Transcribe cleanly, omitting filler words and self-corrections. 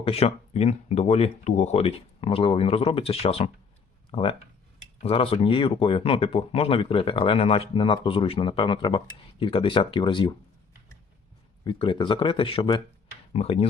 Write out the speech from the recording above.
Поки що він доволі туго ходить. Можливо, він розробиться з часом, але зараз однією рукою, ну, типу, можна відкрити, але не надто зручно. Напевно, треба кілька десятків разів відкрити, закрити, щоб механізм.